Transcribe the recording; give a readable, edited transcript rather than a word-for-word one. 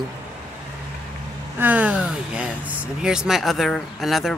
Oh, yes. And here's my another